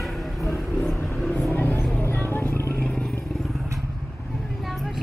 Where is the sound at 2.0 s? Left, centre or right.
Left.